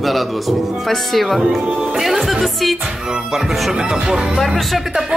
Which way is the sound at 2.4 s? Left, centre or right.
Centre.